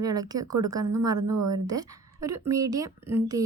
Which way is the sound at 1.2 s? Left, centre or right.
Right.